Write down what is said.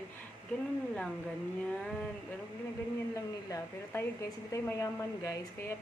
Ganun lang, ganyan. Pero ginaganyan lang nila. Pero tayo guys, hindi tayo mayaman guys. Kaya